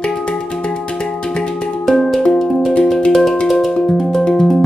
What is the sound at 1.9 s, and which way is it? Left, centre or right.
Music, centre.